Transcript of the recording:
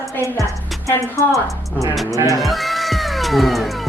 เป็นแบบแฮมทอด อืม ใช่แล้วครับ อืม